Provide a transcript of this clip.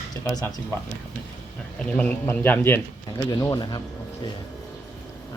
730 วัตต์นะครับเนี่ยอ่ะอันนี้มันยามเย็นก็อยู่โน่นนะครับ โอเค